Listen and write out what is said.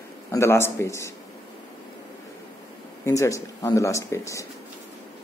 On the last page. Inside, sir, on the last page.